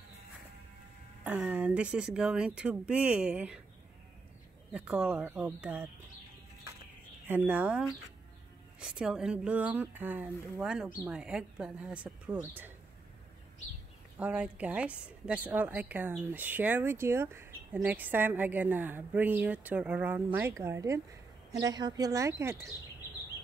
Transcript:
And this is going to be the color of that. And now still in bloom, and one of my eggplant has a fruit. All right guys, that's all I can share with you. The next time I'm gonna bring you to around my garden, and I hope you like it.